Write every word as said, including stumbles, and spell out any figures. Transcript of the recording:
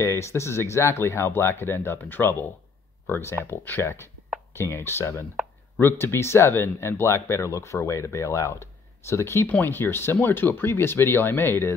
Case, this is exactly how black could end up in trouble. For example, check, king h seven, rook to b seven, and black better look for a way to bail out. So the key point here, similar to a previous video I made, is